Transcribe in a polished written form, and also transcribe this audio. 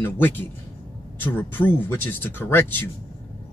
The wicked, to reprove, which is to correct you.